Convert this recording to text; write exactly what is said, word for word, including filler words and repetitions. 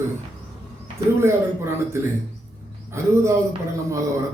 திருவிளையாடல் புராணத்திலே அறுபதாவது படலமாக வர.